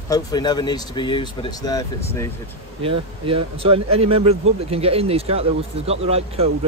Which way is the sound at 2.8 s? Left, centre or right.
Centre.